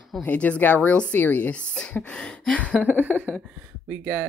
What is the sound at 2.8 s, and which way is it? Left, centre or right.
Speech, right.